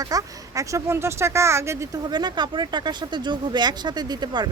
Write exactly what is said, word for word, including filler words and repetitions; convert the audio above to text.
টাকা। একশো পঞ্চাশ টাকা আগে দিতে হবে না, কাপড়ের টাকার সাথে যোগ হবে, একসাথে দিতে পারবে।